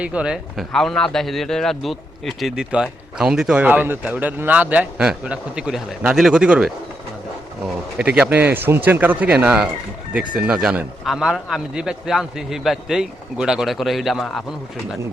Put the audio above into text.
করে খাওয়া না দেয়, এটা দুধ স্টিচ দিতে হয়। খাওন দিতে হয়। খাওয়ান দিতে হয়, ওটা না দেয় ওটা ক্ষতি করে হেলায়। না দিলে ক্ষতি করবে। ও, এটা কি আপনি শুনছেন কারো থেকে, না দেখছেন, না জানেন? আমি যে ব্যক্তি আনছি সেই ব্যক্তিই গোড়া গোড়া করে, এটা আমার আপন হুসের।